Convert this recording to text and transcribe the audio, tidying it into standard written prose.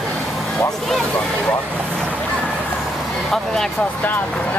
Off of that stop.